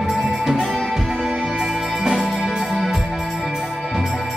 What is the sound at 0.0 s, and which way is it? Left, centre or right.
Music, centre.